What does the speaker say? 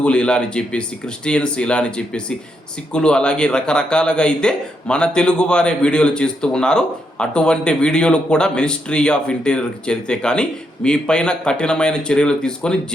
ఇలా అని చెప్పేసి, క్రిస్టియన్స్ ఇలా అని చెప్పేసి, సిక్కులు అలాగే రకరకాలుగా అయితే మన తెలుగువారే వీడియోలు చేస్తూ ఉన్నారు. అటువంటి వీడియోలు కూడా మినిస్ట్రీ ఆఫ్ ఇంటీరియర్కి చేరితే కానీ మీ పైన కఠినమైన చర్యలు తీసుకొని.